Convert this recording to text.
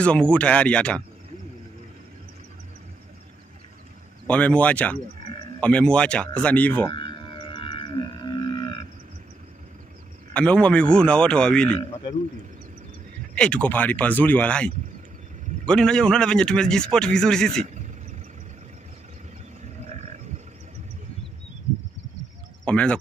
Mguu tayari hata. Wamemwacha. Wamemuacha. Sasa ni hivyo. Ameumwa miguu na wote wawili. Watarudi. Tuko pahali pazuri walai. Godi, unajua unaona venye tumejispot vizuri sisi. Wameanza.